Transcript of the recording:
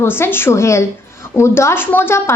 হোসেন সোহেল ও 10 মৌজা।